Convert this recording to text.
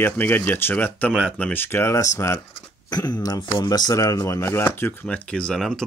Ilyet még egyet se vettem, lehet nem is kell lesz, mert nem fogom beszerelni, majd meglátjuk, mert kézzel nem tudom.